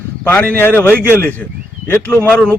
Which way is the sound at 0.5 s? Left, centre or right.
Left.